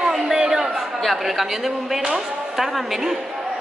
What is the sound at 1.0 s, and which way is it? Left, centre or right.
A woman's voice, centre.